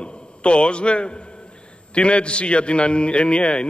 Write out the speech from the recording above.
Το ΟΣΔΕ, την αίτηση για την ενιαία.